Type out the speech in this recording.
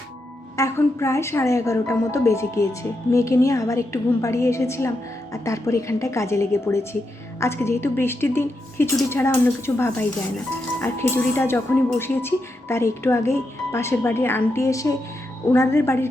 এখন প্রায় 11:30 মতো বেজে গিয়েছে। মেয়েকে নিয়ে আবার একটু ঘুম পাড়িয়ে এসেছিলাম, আর তারপর এখানটায় কাজে লেগে পড়েছি। আজকে যেহেতু বৃষ্টির দিন, খিচুড়ি ছাড়া অন্য কিছু ভাবাই যায় না। আর খিচুড়িটা যখনই বসিয়েছি তার একটু আগেই পাশের বাড়ির আন্টি এসে ওনাদের বাড়ির